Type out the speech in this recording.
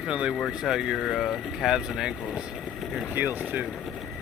Definitely works out your calves and ankles, your heels too.